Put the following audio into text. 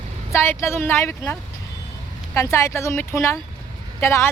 चाळीतला room नाही विकणार, कारण चाळीतला रूम मी ठेवणार त्याला.